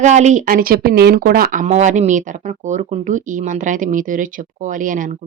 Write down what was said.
అని చెప్పి నేను కూడా అమ్మవారిని మీ తరపున కోరుకుంటూ ఈ మంత్రం అయితే మీతో ఈరోజు చెప్పుకోవాలి అని అనుకుంటున్నాను.